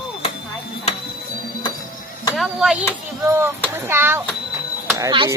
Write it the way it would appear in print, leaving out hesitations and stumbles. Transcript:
เนื้อวัว20 โลเมื่อเช้า ขายดี